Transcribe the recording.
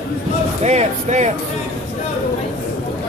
Stance, stance.